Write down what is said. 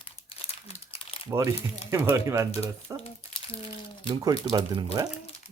머리 만들었어? 눈, 코, 입도 만드는 거야?